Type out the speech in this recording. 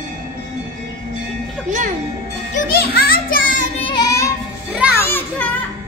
क्योंकि आज आ रहे हैं राम।